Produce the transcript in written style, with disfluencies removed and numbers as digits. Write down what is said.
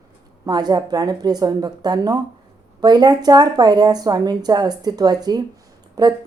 माझ्या प्राणप्रिय स्वामी भक्तांनो, पहिल्या चार पायऱ्या स्वामींच्या अस्तित्वाची.